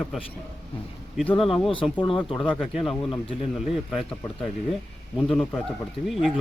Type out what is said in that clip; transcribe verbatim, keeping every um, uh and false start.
ಪ್ರಶ್ನೆ. ಇದನ್ನು ನಾವು ಸಂಪೂರ್ಣವಾಗಿ ತೊಡೆದಾಕಕ್ಕೆ ನಾವು ನಮ್ಮ ಜಿಲ್ಲೆಯಲ್ಲಿ ಪ್ರಯತ್ನ ಪಡ್ತಾ ಇದ್ದೀವಿ, ಮುಂದೂ ಪ್ರಯತ್ನ ಪಡ್ತೀವಿ, ಈಗಲೂ.